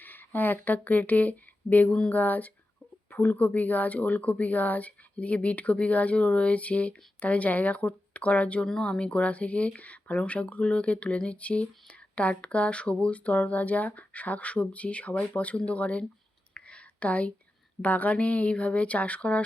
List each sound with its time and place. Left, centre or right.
0.0 s speech: left
16.6 s a sound: centre
17.8 s speech: left